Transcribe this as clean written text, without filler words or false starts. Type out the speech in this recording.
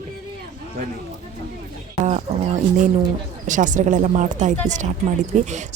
ಇನ್ನೇನು ಶಾಸ್ತ್ರಗಳೆಲ್ಲ ಮಾಡ್ತಾ ಇದ್ವಿ, ಸ್ಟಾರ್ಟ್ ಮಾಡಿದ್ವಿ.